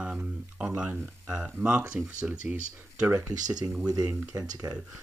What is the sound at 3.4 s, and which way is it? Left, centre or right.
Speech, right.